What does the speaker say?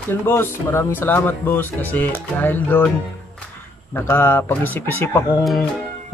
Yun boss, maraming salamat boss kasi dahil doon nakapag-isip-isip akong.